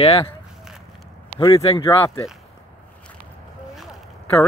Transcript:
Yeah? Who do you think dropped it? Korea.